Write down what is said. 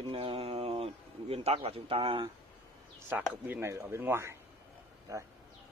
Nguyên tắc là chúng ta sạc cục pin này ở bên ngoài. Đây.